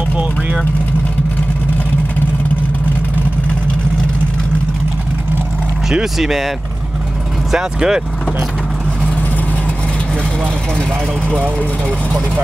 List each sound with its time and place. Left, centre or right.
6.1 s speech: centre
7.5 s speech: centre
11.2 s speech: right